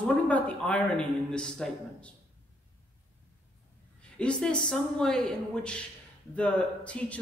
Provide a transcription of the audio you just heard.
Wondering about the irony in this statement. Is there some way in which the teachers